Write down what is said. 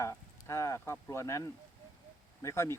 ถ้าครอบครัวนั้น ไม่ค่อยมี